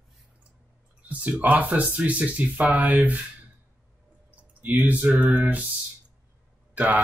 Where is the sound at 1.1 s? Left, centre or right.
Centre.